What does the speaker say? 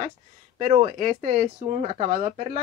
Pero este es un acabado aperlado.